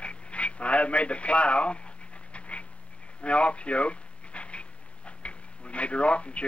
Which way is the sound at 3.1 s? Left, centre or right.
Left.